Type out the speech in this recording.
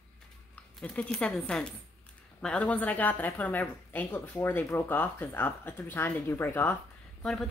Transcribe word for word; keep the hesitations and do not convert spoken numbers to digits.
It's fifty-seven cents. My other ones that I got that I put on my anklet before, they broke off because through time they do break off. So I'm gonna put